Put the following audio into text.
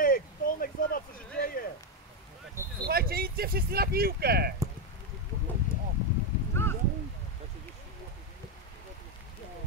Tomek, zobacz, co się dzieje! Słuchajcie, idźcie wszyscy na piłkę!